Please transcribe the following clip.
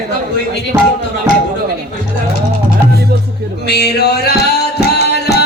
একদম 2 মিনিট কীর্তন হবে, 2 মিনিট বসে যাও। মেরো রাধা।